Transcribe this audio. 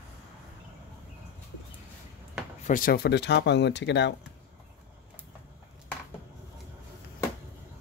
For the top, I'm going to take it out.